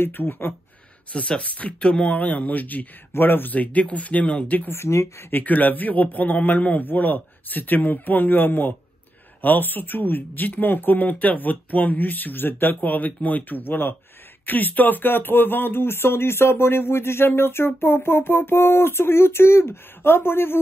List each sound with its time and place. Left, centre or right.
0.0 s speech: left
1.1 s speech: left
3.1 s speech: left
3.5 s speech: left
4.6 s speech: left
5.3 s speech: left